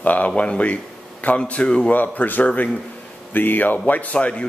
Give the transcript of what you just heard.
When we come to preserving the Whiteside